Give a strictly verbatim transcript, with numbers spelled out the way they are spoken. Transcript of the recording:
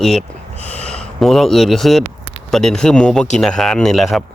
อืด หมูท้องอืดก็คือประเด็นคือหมูบ่กินอาหารนี่แหละครับ